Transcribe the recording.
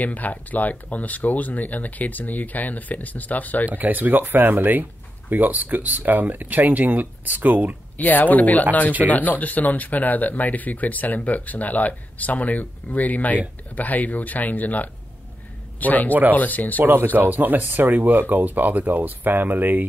Impact like on the schools and the kids in the UK and the fitness and stuff. So okay, so we got family, we got changing school. Yeah, I want to be like known for like not just an entrepreneur that made a few quid selling books and that, like someone who really made a behavioural change and like changed the policy in schools. What other goals? Not necessarily work goals, but other goals. Family.